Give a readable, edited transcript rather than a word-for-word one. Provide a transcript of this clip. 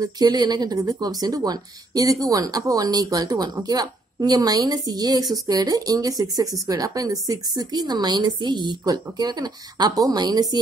கெழு என்ன இருக்குது? கோஎஃபிஷியன்ட் 1. இதுக்கு 1. அப்போ 1 ஈக்குவல் டு 1. ஓகேவா? இங்கே minus A X squared, இங்கே 6 எக்ஸ் ஸ்கொயர்டு. அப்போ இந்த 6க்கு இந்த மைனஸ் ஏ ஈக்குவல். ஓகேவா? அப்போ மைனஸ் ஏ.